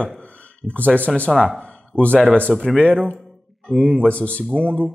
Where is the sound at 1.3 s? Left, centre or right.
Centre.